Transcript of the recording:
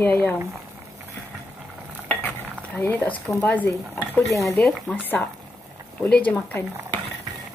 Ayam. Saya ni tak suka membazir. Apa je yang ada, masak. Boleh je makan.